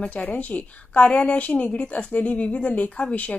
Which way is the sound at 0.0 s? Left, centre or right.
Left.